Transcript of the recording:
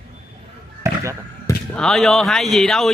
Thôi vô hay gì đâu.